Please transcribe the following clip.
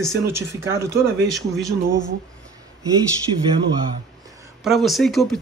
Ser notificado toda vez que um vídeo novo estiver no ar. Para você que optou